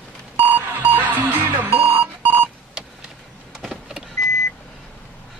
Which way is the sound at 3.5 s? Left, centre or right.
Centre.